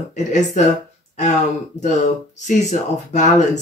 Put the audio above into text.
It is the season of balance.